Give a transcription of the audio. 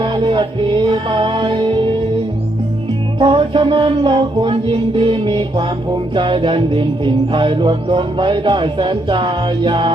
เลือดพลีไป เพราะฉะนั้นเราควรยินดีมีความภูมิใจแดนดินถิ่นไทยรวบรวมไว้ได้แสนจายา